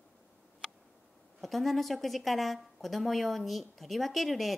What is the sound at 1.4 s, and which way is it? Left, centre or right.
A woman's voice, centre.